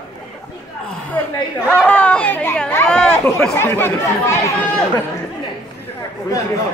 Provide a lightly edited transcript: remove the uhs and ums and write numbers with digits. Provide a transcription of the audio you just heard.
Ah, igen.